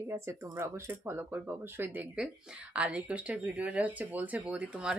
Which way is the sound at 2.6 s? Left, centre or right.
Right.